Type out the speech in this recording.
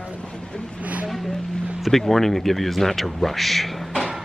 The big warning they give you is not to rush.